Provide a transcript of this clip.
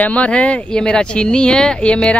Hammer है, ये मेरा छीनी है, ये मेरा।